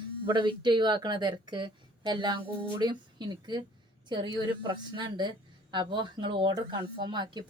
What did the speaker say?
ഇവിടെ വിറ്റ് ഒഴിവാക്കണ തിരക്ക് എല്ലാം കൂടിയും എനിക്ക് ചെറിയൊരു പ്രശ്നമുണ്ട്. അപ്പോൾ നിങ്ങൾ ഓർഡർ കൺഫേം ആക്കി.